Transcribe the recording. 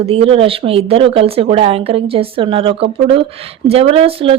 సుధీర్, రష్మి ఇద్దరు కలిసి కూడా యాంకరింగ్ చేస్తున్నారు. ఒకప్పుడు జబర్దస్త్లో.